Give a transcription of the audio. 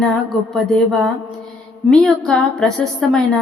గొప్ప దేవ, మీ యొక్క ప్రశస్తమైన